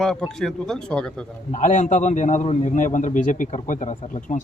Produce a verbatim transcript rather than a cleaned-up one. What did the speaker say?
ಪಕ್ಷ ಅಂತ ಸ್ವಾಗತ ಇದೆ. ನಾಳೆ ಅಂತದೊಂದು ಏನಾದರೂ ನಿರ್ಣಯ ಬಂದ್ರೆ ಬಿಜೆಪಿ ಕರ್ಕೋತಾರ ಸರ್ ಲಕ್ಷ್ಮಣ್?